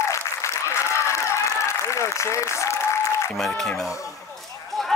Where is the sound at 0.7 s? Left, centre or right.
Left.